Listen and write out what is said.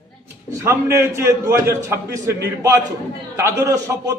সামনে যে 2026-এর নির্বাচন, তাদেরও শপথ।